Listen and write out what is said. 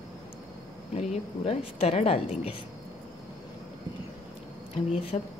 और ये पूरा इस तरह डाल देंगे। अब ये सब।